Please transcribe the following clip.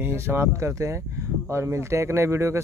यहीं समाप्त करते हैं और मिलते हैं एक नए वीडियो के।